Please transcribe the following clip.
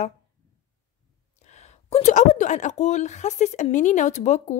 كنت أود أن أقول خصص mini notebook.